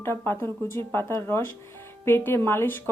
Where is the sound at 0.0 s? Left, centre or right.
Left.